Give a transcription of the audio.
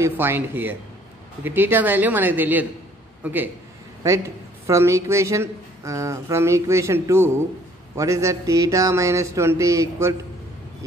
We find here. Okay, theta value మనకు తెలియదు. Okay, right, from equation 2, what is that? Theta minus 20 equal.